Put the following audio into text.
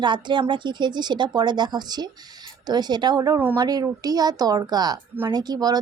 রাত্রে আমরা কী খেয়েছি সেটা পরে দেখাচ্ছি। তো সেটা হলো রুমালি রুটি আর তড়কা। মানে কি বলো।